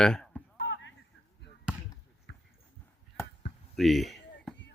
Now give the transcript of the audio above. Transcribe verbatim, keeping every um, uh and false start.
İyi.